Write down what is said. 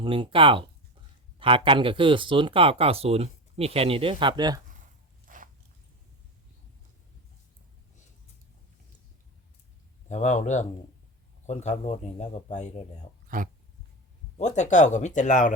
19ถ้ากันก็คือ 0990 มีแค่นี้เด้อครับเด้อ แต่ว่าเรื่องคนขับรถนี่แล้วก็ไปรถแล้ว ครับ โอ้แต่เก้าก็มีแต่ลาว